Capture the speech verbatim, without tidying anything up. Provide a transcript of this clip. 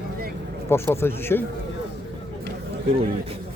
Poszło coś dzisiaj? Królik.